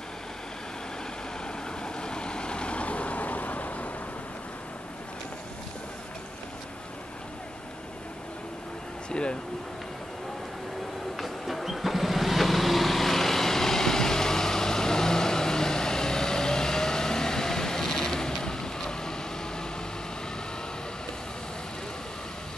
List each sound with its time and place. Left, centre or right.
1.8 s vehicle: left
9.1 s speech: left
11.1 s vehicle: centre